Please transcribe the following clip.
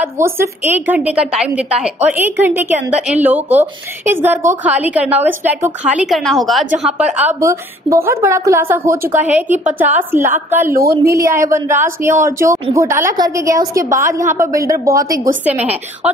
वो सिर्फ 1 घंटे का टाइम देता है और 1 घंटे के अंदर इन लोगों को इस घर को खाली करना होगा, इस फ्लैट को खाली करना होगा। जहां पर अब बहुत बड़ा खुलासा हो चुका है कि 50 लाख का लोन भी लिया है वनराज ने और जो घोटाला करके गया उसके बाद यहाँ पर बिल्डर बहुत ही गुस्से में है। और